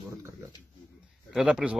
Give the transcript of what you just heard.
Город Каргат. Когда призвали?